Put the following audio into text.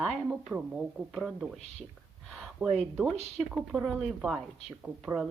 Промовку про дощик. Ой, дощику проливайчику.